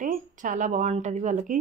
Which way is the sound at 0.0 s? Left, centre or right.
Right.